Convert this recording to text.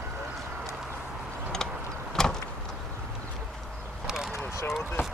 Ще один.